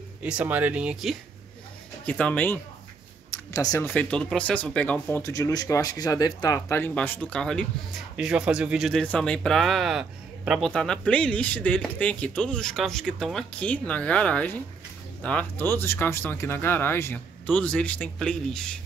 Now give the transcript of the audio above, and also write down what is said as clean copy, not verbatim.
Esse amarelinho aqui, que também tá sendo feito todo o processo. Vou pegar um ponto de luz que eu acho que já deve tá ali embaixo do carro ali. A gente vai fazer o vídeo dele também pra botar na playlist dele que tem aqui. Todos os carros que estão aqui na garagem, tá? Todos os carros estão aqui na garagem, ó. Todos eles têm playlist.